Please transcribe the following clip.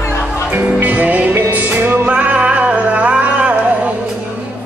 Came into my life.